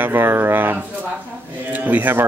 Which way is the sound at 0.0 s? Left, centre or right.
Right.